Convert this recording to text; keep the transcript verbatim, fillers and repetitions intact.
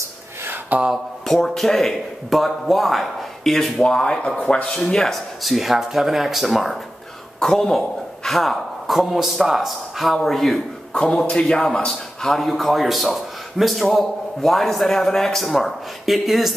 Uh, por qué, but why? Is why a question? Yes. So you have to have an accent mark. Como, how? Como estás? How are you? Como te llamas? How do you call yourself? Mister Holt, why does that have an accent mark? It is.